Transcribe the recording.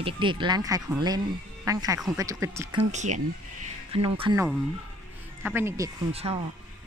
เด็กๆ ร้านขายของเล่น ร้านขายของกระจุกกระจิกเครื่องเขียน ขนม ถ้าเป็นเด็กๆคงชอบ